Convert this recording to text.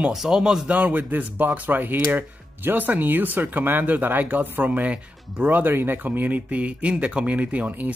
Almost done with this box right here. Just a user commander that I got from a brother in the community on